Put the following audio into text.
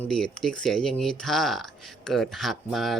ดีดติ๊กเสียอย่างนี้ถ้าเกิดหักมา